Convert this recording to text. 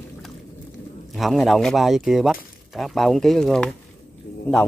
Hổng ngày đầu cái ba với kia bắt cả 3-4 ký cái rô. Đồng.